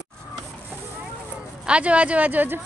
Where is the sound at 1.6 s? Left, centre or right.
Centre.